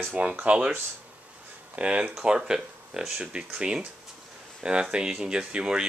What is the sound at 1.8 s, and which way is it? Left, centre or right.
Speech, right.